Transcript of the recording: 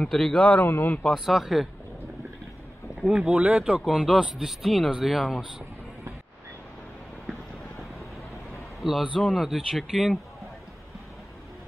Entregaron un pasaje, un boleto con dos destinos, digamos. La zona de check-in.